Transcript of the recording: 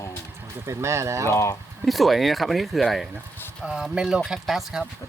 จะเป็นแม่แล้ว รอ นี่สวยนี่นะครับ อันนี้คืออะไรนะ Melocactus ครับ